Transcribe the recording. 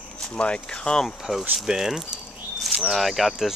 My compost bin. I got this